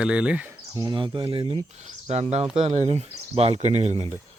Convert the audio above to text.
നിലയിൽ, മൂന്നാമത്തെ നിലയിലും രണ്ടാമത്തെ നിലയിലും ബാൽക്കണി വരുന്നുണ്ട്.